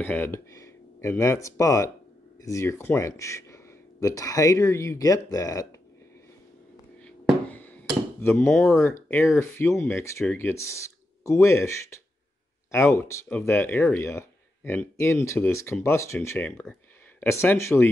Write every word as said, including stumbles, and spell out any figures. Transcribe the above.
Head, and that spot is your quench. The tighter you get that, the more air fuel mixture gets squished out of that area and into this combustion chamber. Essentially,